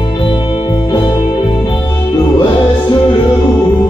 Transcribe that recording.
Nous reste le goût.